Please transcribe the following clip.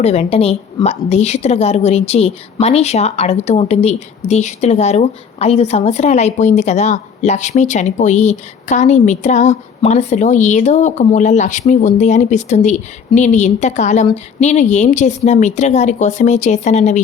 వెంటనే దీక్షితుల గారు గురించి మనీష అడుగుతూ ఉంటుంది. దీక్షితులు గారు 5 సంవత్సరాలు అయిపోయింది కదా లక్ష్మి చనిపోయి, కానీ మిత్ర మనసులో ఏదో ఒక మూల లక్ష్మి ఉంది అనిపిస్తుంది. నేను ఇంతకాలం నేను ఏం చేసినా మిత్ర గారి కోసమే చేశానన్న.